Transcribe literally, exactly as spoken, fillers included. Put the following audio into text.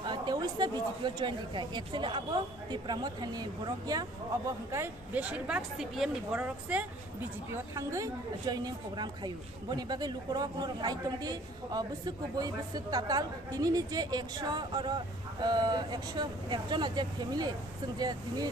Tewaisa B J P o join rikai. Actually abo Tipra Mothani borok ya, obo hingkai beshirbhag C P M ni borok se B J P o thangui joining program khayo. Boni bagui lukurok norok nai tongdi, bwswk kubui bwswk tatal. Tinini je ekশো oro একশো একজন যে family chwng je tini.